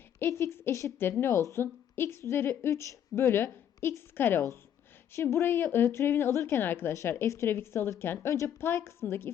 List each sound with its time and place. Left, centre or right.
0.3 s speech: left
0.9 s a woman's voice: left